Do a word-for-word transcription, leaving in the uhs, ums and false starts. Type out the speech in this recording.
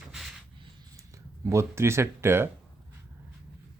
বত্রিশেরটা।